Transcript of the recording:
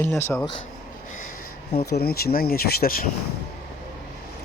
Eline sağlık. Motorun içinden geçmişler.